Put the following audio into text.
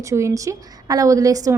చూయించి అలా వదిలేస్తూ.